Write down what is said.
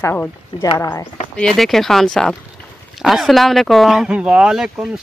हो जा रहा है। ये देखें खान साहब, अस्सलाम वालेकुम। वालेकुम।